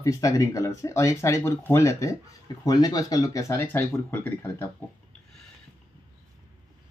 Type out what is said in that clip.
पिस्ता green colour से। और एक साड़ी पूरी खोल लेते हैं, फिर खोलने के बाद इसका लुक कैसा आ रहा है, एक साड़ी पूरी खोल के दिखा देते हैं आपको।